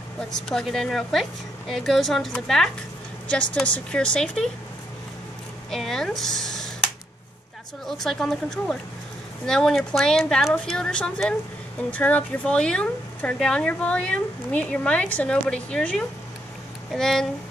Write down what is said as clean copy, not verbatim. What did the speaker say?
Let's plug it in real quick. And it goes onto the back just to secure safety. And that's what it looks like on the controller. And then when you're playing Battlefield or something, and turn up your volume, turn down your volume, mute your mic so nobody hears you. And then